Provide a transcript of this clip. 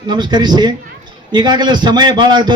ನಮಸ್ಕರಿಸಿ, ಈಗಾಗಲೇ ಸಮಯ ಭಾಳ.